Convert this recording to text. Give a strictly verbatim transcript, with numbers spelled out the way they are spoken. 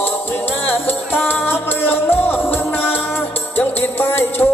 เมืองหน้าเมืองตาเมืองนอกเมืองนา ยังติดป้ายโชว์